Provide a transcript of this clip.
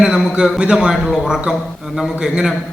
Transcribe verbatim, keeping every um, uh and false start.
നമുക്ക് അമിതമായിട്ടുള്ള ഉറക്കം നമുക്ക് എങ്ങനെ